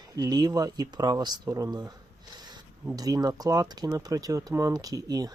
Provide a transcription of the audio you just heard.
Ліва і права сторона. Дві накладки на противотуманки і.